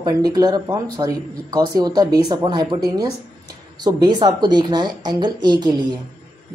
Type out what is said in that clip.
Perpendicular upon, sorry, cos A होता है base upon hypotenuse. So base आपको देखना है एंगल ए के लिए।